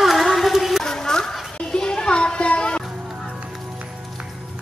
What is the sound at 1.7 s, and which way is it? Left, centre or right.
Children playing, centre.